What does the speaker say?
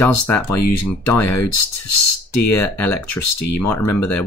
does that by using diodes to steer electricity. You might remember there